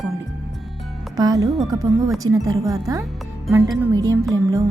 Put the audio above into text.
పాలు ఒక పొంగు వచ్చిన తర్వాత మంటను మీడియం ఫ్లేమ్లో.